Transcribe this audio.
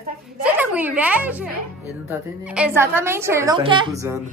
Você tá com inveja? Ele não tá atendendo. Exatamente, ele não quer. Recusando.